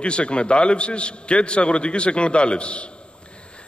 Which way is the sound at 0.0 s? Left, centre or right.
Left.